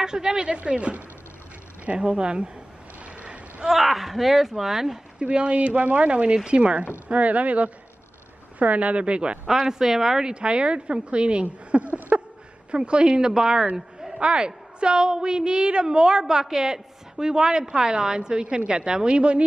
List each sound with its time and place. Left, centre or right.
0.0 s a woman's voice: right
0.7 s speech: right
2.0 s speech: right
3.6 s speech: centre
5.2 s speech: right
5.6 s speech: right
6.8 s speech: right
9.5 s speech: centre
10.3 s speech: right
12.7 s speech: right
13.3 s a woman's voice: centre
13.7 s a sound: centre
14.2 s a woman's voice: right